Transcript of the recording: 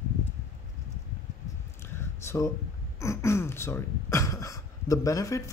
So sorry, the benefit.